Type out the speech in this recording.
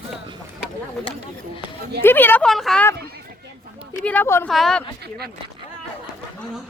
พี่พีรพลครับ พี่พีรพลครับ